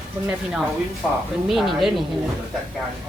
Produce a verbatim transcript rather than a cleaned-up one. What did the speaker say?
เบิ่งแน่พี่น้อง เขาวิ่งปอก มันมีนี่เด้อนี่ เดี๋ยวจัดการ